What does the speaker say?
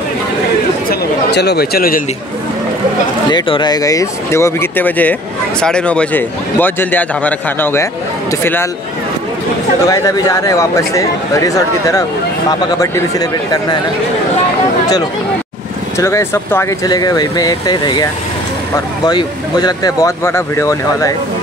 चलो भाई चलो जल्दी, लेट हो रहा है गाइस। देखो अभी कितने बजे है, 9:30 बजे है। बहुत जल्दी आज हमारा खाना हो गया। तो फिलहाल तो गाइस अभी जा रहे हैं वापस से रिसोर्ट की तरफ, पापा का बर्थडे भी सेलिब्रेट करना है ना। चलो चलो गाइस, सब तो आगे चले गए भाई, मैं एक ही रह गया। और भाई मुझे लगता है बहुत बड़ा वीडियो होने वाला है।